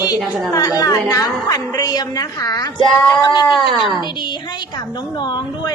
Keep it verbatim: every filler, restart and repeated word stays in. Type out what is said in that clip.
ที่นำเสนอ ตลาดน้ำขวัญเรียมนะคะ จ้า แล้วก็มีกิจกรรมดีๆ ให้กับน้องๆด้วย